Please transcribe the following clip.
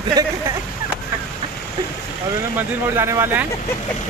अभी हम मंदिर मोड़ जाने वाले हैं।